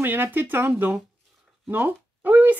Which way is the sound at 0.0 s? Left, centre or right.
Right.